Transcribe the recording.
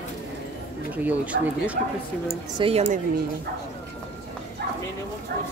Уже елочные игрушки красивые. Це я не вмію.